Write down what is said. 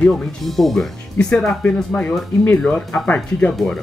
Realmente empolgante. E será apenas maior e melhor a partir de agora.